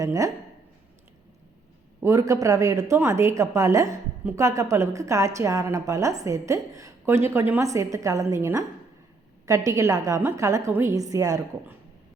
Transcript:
ஒரு கப் ரவை எடுத்தோம். அதே கப்பால் 3/4 கப் அளவுக்கு காய்ச்சி ஆறின பாலாக சேர்த்து கொஞ்சம் கொஞ்சமாக சேர்த்து கலந்திங்கன்னா கட்டிகள் ஆகாமல் கலக்கவும் ஈஸியாக இருக்கும்.